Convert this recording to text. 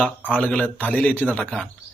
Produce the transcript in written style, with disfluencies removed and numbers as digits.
ആളുകളെ തലയിലേറ്റി നടക്കാൻ.